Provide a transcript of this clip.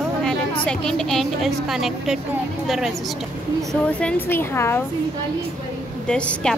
And its second end is connected to the resistor. So since we have this